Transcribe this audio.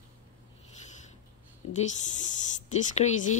This crazy.